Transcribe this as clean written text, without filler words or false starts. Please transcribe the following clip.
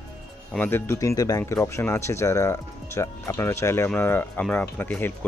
আমাদের দু তিনটে ব্যাংকের অপশান আছে, যারা আপনারা চাইলে আমরা আপনাকে হেল্প।